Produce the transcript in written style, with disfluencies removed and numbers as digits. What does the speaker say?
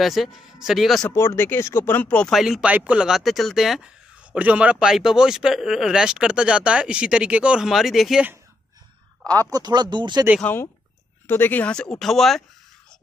ऐसे सरिये का सपोर्ट देके इसके ऊपर हम प्रोफाइलिंग पाइप को लगाते चलते हैं और जो हमारा पाइप है वो इस पर रेस्ट करता जाता है इसी तरीके का। और हमारी देखिए, आपको थोड़ा दूर से देखा हूँ तो देखिए यहाँ से उठा हुआ है।